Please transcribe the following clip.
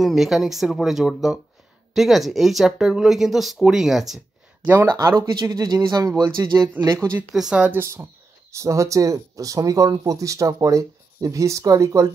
মেকানিক্সের উপরে জোর দাও, ঠিক আছে? এই চ্যাপ্টারগুলোই কিন্তু স্কোরিং আছে। যেমন আরও কিছু কিছু জিনিস আমি বলছি যে লেখচিত্রের সাহায্যে হচ্ছে সমীকরণ প্রতিষ্ঠা পড়ে, যে V square equal.